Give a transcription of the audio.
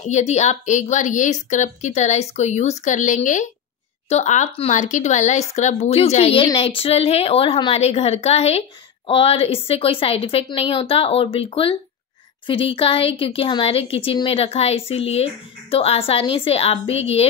यदि आप एक बार ये स्क्रब की तरह इसको यूज़ कर लेंगे तो आप मार्केट वाला स्क्रब भूल जाएंगे। ये नेचुरल है और हमारे घर का है और इससे कोई साइड इफ़ेक्ट नहीं होता और बिल्कुल फ्री का है क्योंकि हमारे किचन में रखा है, इसीलिए तो आसानी से आप भी ये।